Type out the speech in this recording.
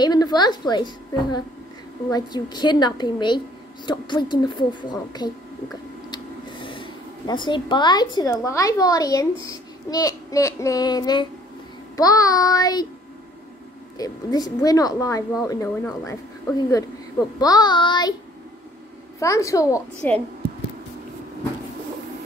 In the first place. Like you kidnapping me. Stop breaking the fourth wall, okay? Okay. Now say bye to the live audience. Nah, nah, nah, nah. Bye. We're not live, well, no, we're not live. Okay, good. But bye. Thanks for watching.